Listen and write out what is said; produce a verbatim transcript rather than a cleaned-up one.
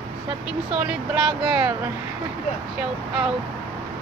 Sa Team Solid Vlogger. Shout out.